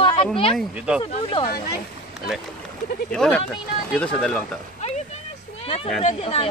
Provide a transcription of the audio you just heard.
Oh my. Dito. Sa dulo. Dali. Dito lang. Dito sa dalawang tao. Yan.